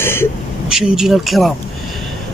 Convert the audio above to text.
مشاهدينا الكرام.